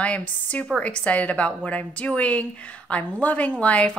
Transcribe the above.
I am super excited about what I'm doing. I'm loving life.